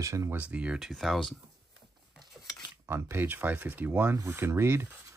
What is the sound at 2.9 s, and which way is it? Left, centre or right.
Speech, right.